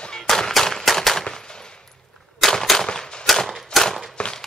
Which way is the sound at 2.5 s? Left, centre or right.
Centre.